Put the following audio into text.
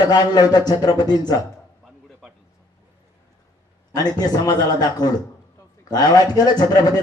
आणलं होतं छत्रपतींचा आणि ते समाजाला दाखवलं. काय वाईट केलं छत्रपती?